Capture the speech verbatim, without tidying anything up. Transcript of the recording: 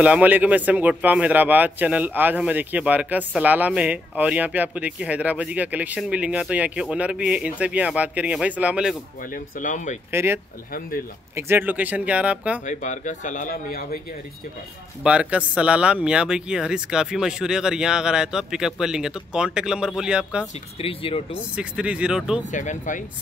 अस्सलाम S M goat farm Hyderabad channel. आज हमें देखिए बारकस सलाला में है और यहाँ पे आपको देखिए हैदराबादी का कलेक्शन मिलेगा। तो यहाँ के ओनर भी है, इनसे भी यहाँ बात करेंगे। भाई सलाम अलैकुम। वालेकुम सलाम भाई। खैरियत? अल्हम्दुलिल्लाह। एग्जैक्ट लोकेशन क्या आ रहा है आपका? भाई बारकस सलाला मियाँ भाई की हरीश के पास। बारकस सलाला मियाँ भाई की हरीश काफ़ी मशहूर है, अगर यहाँ अगर आए तो आप पिकअप कर लेंगे। तो कॉन्टैक्ट नंबर बोलिए आपका। Six three zero two six three zero two seven five।